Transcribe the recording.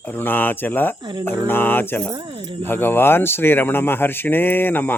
అరుణాచల అరుణాచల భగవాన్ శ్రీ రమణ మహర్షినే నమః.